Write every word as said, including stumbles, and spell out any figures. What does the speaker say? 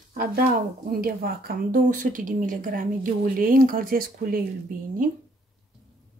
Adaug undeva cam două sute de miligrame de ulei, încălzesc uleiul bine.